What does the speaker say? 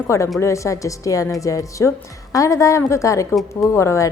കുടംപുളി വെച്ച് അഡ്ജസ്റ്റ് ചെയ്യാമെന്ന് വിചാരിച്ചു. അങ്ങനെ ഇതാ നമുക്ക് കറിക്ക് ഉപ്പ് കുറവായിരുന്നു.